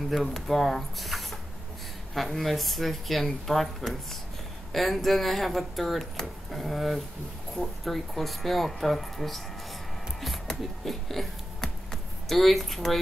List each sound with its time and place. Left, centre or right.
0.1 s speech: centre
11.6 s a sound: centre
12.3 s speech: centre